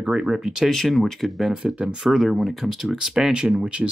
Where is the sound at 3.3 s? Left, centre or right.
Right.